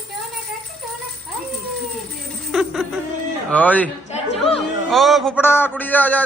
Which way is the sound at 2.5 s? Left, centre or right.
Centre.